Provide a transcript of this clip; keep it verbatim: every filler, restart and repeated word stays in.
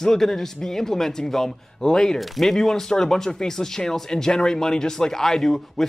Still gonna just be implementing them later. Maybe you wanna start a bunch of faceless channels and generate money just like I do with